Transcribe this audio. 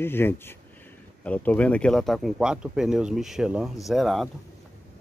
Gente, ela tô vendo aqui, ela tá com 4 pneus Michelin zerado.